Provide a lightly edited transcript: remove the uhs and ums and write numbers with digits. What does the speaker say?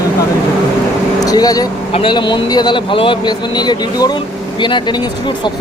তাড়াতাড়ি করতে হয়ে যাবে। ঠিক আছে, আপনি তাহলে মন দিয়ে তাহলে ভালোভাবে প্লেসমেন্ট নিয়ে গিয়ে ডিউটি করুন। PNR training institute সব।